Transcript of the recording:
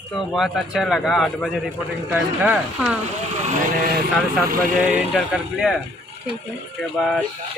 तो बहुत अच्छा लगा। 8 बजे रिपोर्टिंग टाइम था। हाँ। मैंने 7:30 बजे इंटर कर लिया। ठीक है। उसके बाद।